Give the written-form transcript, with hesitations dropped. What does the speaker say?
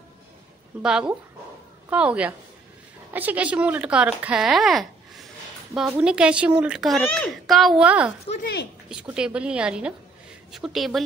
बाबू क्या हो गया? अच्छा कैसे मुंह लटका रखा है बाबू ने, कैसे मुंह लटका रखा है? क्या हुआ? कुछ नहीं। इसको टेबल नहीं आ रही ना, इसको टेबल।